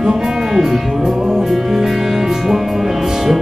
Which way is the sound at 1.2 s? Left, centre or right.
Centre.